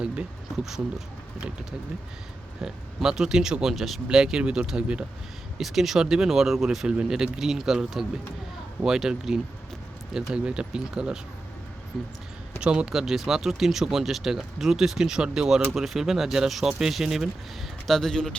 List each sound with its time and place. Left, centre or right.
0.5 s speech: centre
2.6 s speech: centre
4.1 s speech: centre
5.5 s speech: centre
11.9 s speech: centre
12.5 s speech: centre
12.9 s speech: centre
17.8 s speech: centre